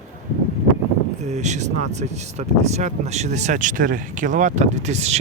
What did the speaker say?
16150 на 64 кВт.